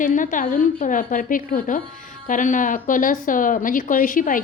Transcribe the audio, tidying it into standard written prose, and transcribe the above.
ना तर अजून परफेक्ट होतं, कारण कलस म्हणजे कळशी पाहिजे.